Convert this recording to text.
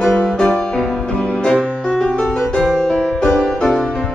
(no speech)